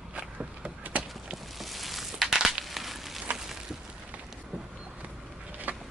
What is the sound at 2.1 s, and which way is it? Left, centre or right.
Crushing, centre.